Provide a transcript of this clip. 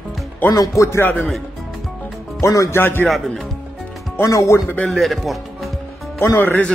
Onon kotiraaɓe men, onon jaajiraaɓe men, onon wonɓe ɓen leyɗe Porto, onon réseaux.